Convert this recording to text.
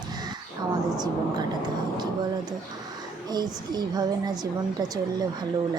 আমাদের জীবন কাটাতে হয়। কী বলো তো, এইভাবে না জীবনটা চললে ভালোও লাগে।